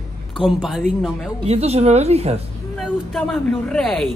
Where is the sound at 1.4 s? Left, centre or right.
Right.